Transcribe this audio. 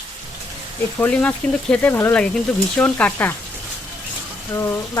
এই ফলি মাছ কিন্তু খেতে ভালো লাগে, কিন্তু ভীষণ কাটা। তো।